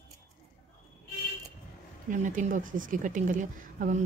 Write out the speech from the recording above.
हमने 3 बॉक्सेस की कटिंग कर लिया। अब हम।